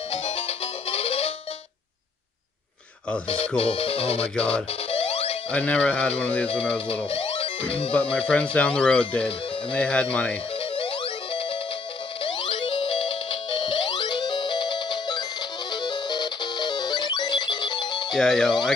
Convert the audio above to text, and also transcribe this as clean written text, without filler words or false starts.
Oh, this is cool. Oh my god. I never had one of these when I was little. But my friends down the road did, and they had money. Yeah, yo, I